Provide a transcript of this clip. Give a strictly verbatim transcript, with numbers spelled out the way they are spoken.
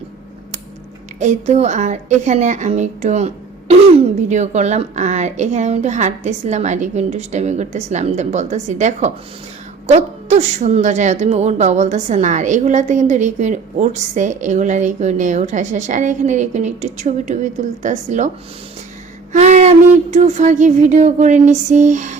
এই তো, আর এখানে আমি একটু ভিডিও করলাম, আর এখানে আমি একটু হাঁটতেছিলাম আর রিকুইন দুষ্টামি করতেছিলাম। বলতেছি দেখো কত সুন্দর জায়গা, তুমি উঠবা? বলতেছে না। আর এগুলাতে কিন্তু রিকুইন উঠছে, এগুলা রিকুইনে ওঠা শেষ। আর এখানে রিকুইন একটু ছবি টবি তুলতেছিল, আর আমি একটু ফাঁকি ভিডিও করে নিছি।